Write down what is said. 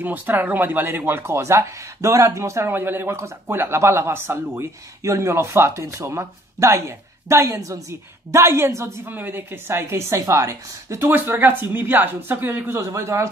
Dimostrare a Roma di valere qualcosa, dovrà dimostrare a Roma di valere qualcosa. Quella, la palla passa a lui, io il mio l'ho fatto, insomma. Dai, dai Nzonzi, dai Nzonzi, fammi vedere che sai fare. Detto questo, ragazzi, mi piace un sacco di questo, se volete un altro.